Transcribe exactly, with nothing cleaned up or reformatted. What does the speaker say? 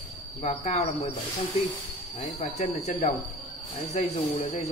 và cao là mười bảy xăng ti mét. Đấy, và chân là chân đồng. Đấy, dây dù là dây dù.